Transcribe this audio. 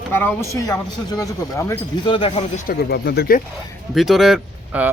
তারা অবশ্যই আমাদের সাথে যোগাযোগ করবে। আমরা একটু ভিতরে দেখানোর চেষ্টা করবো আপনাদেরকে ভিতরের।